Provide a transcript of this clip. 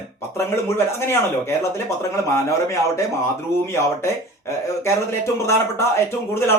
പത്രങ്ങൾ മുഴുവൻ അങ്ങനെയാണല്ലോ. കേരളത്തിലെ പത്രങ്ങൾ മനോരമയാവട്ടെ മാതൃഭൂമി ആവട്ടെ, കേരളത്തിലെ ഏറ്റവും പ്രധാനപ്പെട്ട ഏറ്റവും കൂടുതൽ.